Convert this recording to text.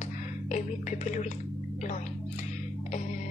ال mid pupillary line.